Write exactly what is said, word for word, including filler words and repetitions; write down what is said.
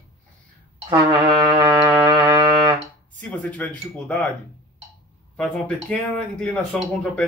Se você tiver dificuldade, faz uma pequena inclinação com o trompete.